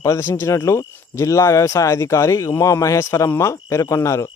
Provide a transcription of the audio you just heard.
ప్రదర్శించినట్లు జిల్లా వ్యవసాయ అధికారి ఉమామహేశ్వరమ్మ పేర్కొన్నారు.